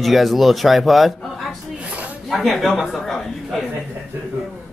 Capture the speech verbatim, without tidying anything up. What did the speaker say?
You guys a little tripod. Oh, actually, I can't bail myself out. You can.